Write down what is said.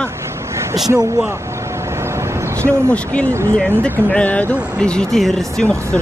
شنو هو المشكل اللي عندك مع هادو اللي جيتي هرستيهم وخسرتيهم؟